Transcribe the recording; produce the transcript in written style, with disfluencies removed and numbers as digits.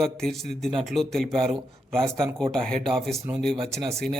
తీర్చిదిద్దినట్లు తెలిపారు. రాజస్థాన్ కోట head office నుండి వచ్చిన సీనియర్.